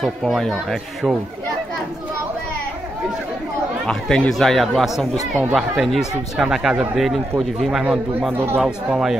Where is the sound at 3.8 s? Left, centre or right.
Centre.